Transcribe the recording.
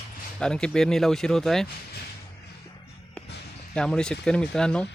कारण की पेरणीला उशीर होत आहे. त्यामुळे शेतकरी मित्रांनो.